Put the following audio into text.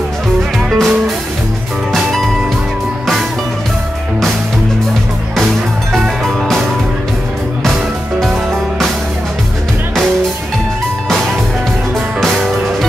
(no speech)